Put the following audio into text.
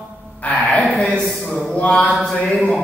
X、Y、Z 嘛。